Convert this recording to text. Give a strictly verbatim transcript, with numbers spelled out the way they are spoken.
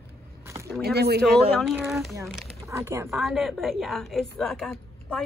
And we have a And then we had a- stool down here. Yeah. I can't find it, but yeah, it's like I bought.